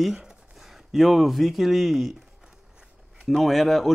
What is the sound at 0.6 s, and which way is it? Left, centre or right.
Speech, centre.